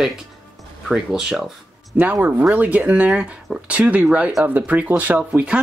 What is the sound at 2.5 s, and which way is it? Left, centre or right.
Speech, centre.